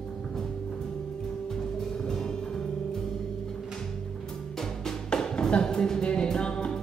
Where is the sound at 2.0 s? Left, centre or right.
Centre.